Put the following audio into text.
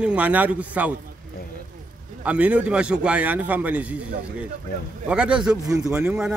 Mwana ari kuSouth, hamene kuti mashoko aya anofamba nezvizvi zvikaizvi. Vakatozobvunzwa nemwana.